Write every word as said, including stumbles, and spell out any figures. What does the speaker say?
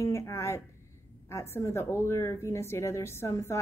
At, at some of the older Venus data, there's some thought.